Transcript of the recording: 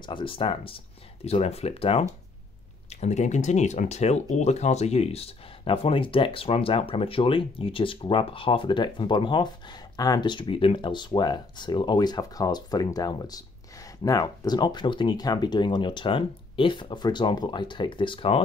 As it stands. These will then flip down, and the game continues until all the cards are used. Now, if one of these decks runs out prematurely, you just grab half of the deck from the bottom half and distribute them elsewhere. So you'll always have cards falling downwards. Now, there's an optional thing you can be doing on your turn. If, for example, I take this card,